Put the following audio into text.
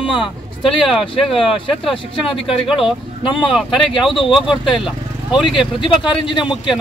ನಮ್ಮ ಸ್ಥಳೀಯ ಕ್ಷೇತ್ರ ಶಿಕ್ಷಣಾಧಿಕಾರಿಗಳು ನಮ್ಮ ಕರೆಗೆ ಯಾವುದೂ ಹೋಗ್ಬರ್ತಾ ಇಲ್ಲ. ಅವರಿಗೆ ಪ್ರತಿಭಾ ಕಾರಂಜಿನೇ ಮುಖ್ಯ.